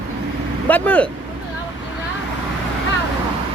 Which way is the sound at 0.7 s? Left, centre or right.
Centre.